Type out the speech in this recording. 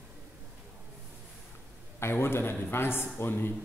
I want an advance on.